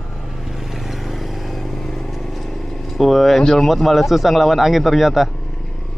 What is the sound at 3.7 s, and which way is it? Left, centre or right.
Speech, centre.